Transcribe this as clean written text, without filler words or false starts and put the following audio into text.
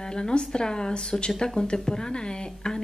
La nostra società contemporanea è